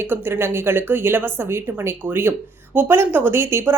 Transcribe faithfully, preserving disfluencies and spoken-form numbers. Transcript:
திருநங்கைகளுக்கு இலவச வீட்டுமனை கோரியும் உப்பளம் தொகுதி.